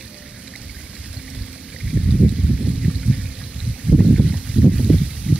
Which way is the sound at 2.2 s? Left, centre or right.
Right.